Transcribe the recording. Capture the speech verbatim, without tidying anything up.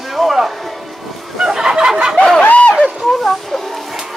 C'est bon là.